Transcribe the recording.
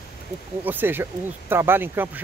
Ou seja, o trabalho em campo